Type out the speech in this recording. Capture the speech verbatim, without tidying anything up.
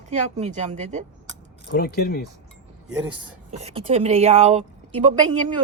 Yapmayacağım dedi. Krok yer miyiz? Yeriz. Üf, git Emre ya. İbo, ben yemiyorum.